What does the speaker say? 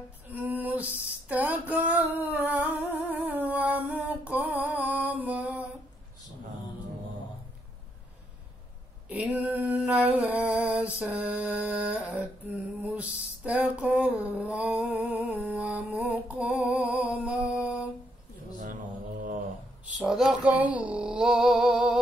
مستقرا ومقاما. إنها ساءت مستقرا ومقاما. صدق الله.